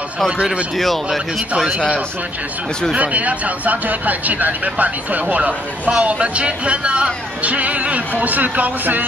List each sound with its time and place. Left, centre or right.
0.7 s speech: centre
2.9 s speech: right